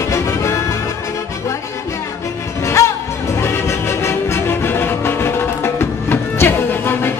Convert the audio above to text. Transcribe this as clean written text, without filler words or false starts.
Guaringa. ¡Oh! Llegó el momento.